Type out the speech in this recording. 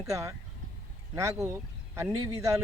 ఇంకా నాకు అన్ని విధాలు.